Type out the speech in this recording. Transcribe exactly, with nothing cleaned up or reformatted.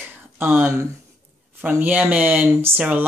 um, from Yemen, Sierra.